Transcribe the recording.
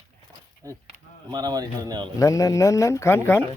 মারামারি করে নেওয়া লাগবে। নেন নেন নেন নেন, খান খান।